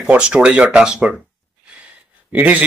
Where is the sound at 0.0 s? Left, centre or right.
Centre.